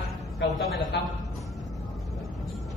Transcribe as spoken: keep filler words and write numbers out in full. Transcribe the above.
Cầu tâm hay là tâm?